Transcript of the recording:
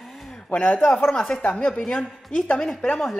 Bueno, de todas formas, esta es mi opinión y también esperamos la